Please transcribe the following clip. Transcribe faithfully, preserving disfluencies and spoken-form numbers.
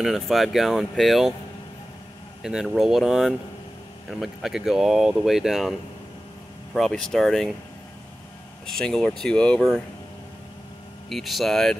In a five gallon pail and then roll it on, and I'm, I could go all the way down, probably starting a shingle or two over each side.